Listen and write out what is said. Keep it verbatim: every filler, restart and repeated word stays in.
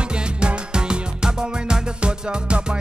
Get one free. I going on the soldier.